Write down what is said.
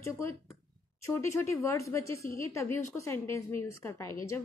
बच्चों को छोटी छोटी वर्ड्स बच्चे सीखेंगे तभी उसको सेंटेंस में यूज़ कर पाएंगे। जब।